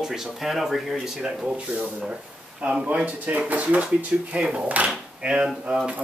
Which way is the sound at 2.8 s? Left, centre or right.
Right.